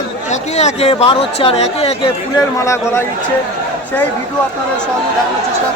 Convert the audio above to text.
একে একে বার হচ্ছে আর একে একে ফুলের মালা গলায় দিচ্ছে, সেই ভিডিও আপনাদের সহজে দেখানোর চেষ্টা।